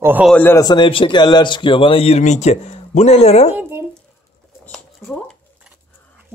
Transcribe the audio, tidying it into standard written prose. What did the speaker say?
Oho Lara, sana hep şekerler çıkıyor. Bana 22. Bu ne Lara? Yedim. Bu?